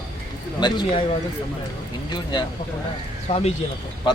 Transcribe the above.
హిందూ న్యాయవాదుల సమ్మేళనం. హిందూ స్వామీజీలతో.